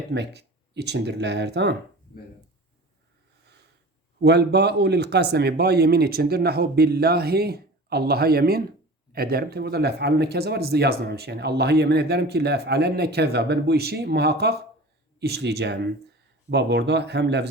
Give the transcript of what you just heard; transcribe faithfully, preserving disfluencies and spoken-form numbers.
Etmek içindirler. Tamam. Vel ba'u lil kasemi. Ba yemin içindir. Nahu billahi, Allah'a yemin ederim. Tabi burada lef'alenne keza var. Yazmamış yani. Allah'a yemin ederim ki lef'alenne keza. Ben bu işi muhakkak işleyeceğim. Bab orada hem lafz.